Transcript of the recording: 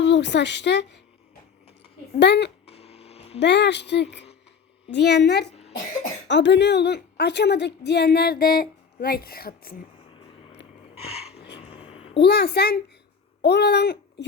Roblox açtı. Ben açtık diyenler abone olun. Açamadık diyenler de like atsın. Ulan sen oradan.